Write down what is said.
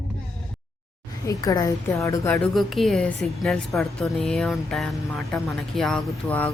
ఇక్కడ అయితే అడుగు అడుగుకి సిగ్నల్స్ పడుతూనే ఉంటాయన్నమాట మనకి, ఆగుతూ.